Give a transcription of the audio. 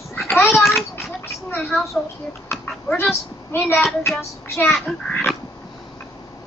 Hey guys, it's in the household here. Me and Dad are just chatting.